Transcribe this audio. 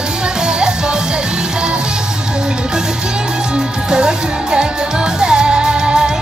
までもじゃいいだ。自分のこと気にして騒ぐ環境問題。